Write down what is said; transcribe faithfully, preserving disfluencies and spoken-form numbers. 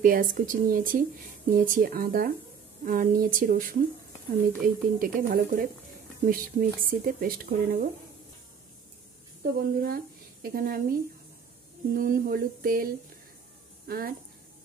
পেঁয়াজ কুচি নিয়েছি, নিয়েছি আদা আর নিয়েছি রসুন। আমি এই তিনটেকে ভালো করে মিক্সিতে পেস্ট করে নেব। তো বন্ধুরা, এখানে আমি নুন, হলুদ, তেল আর